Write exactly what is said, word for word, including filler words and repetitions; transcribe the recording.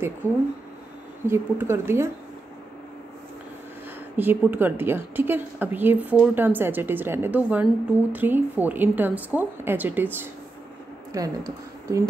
देखो ये पुट कर दिया, ये पुट कर दिया, ठीक है। अब ये four terms as it is रहने दो, one two three four, in terms को as it is रहने दो। तो इन।